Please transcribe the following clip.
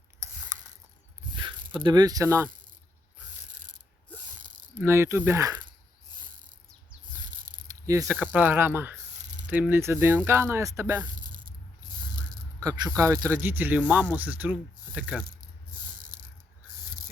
Подивився на Ютубі. Є така програма "Таємниця ДНК" на СТБ. Как шукають родителей, маму, сестру, таке.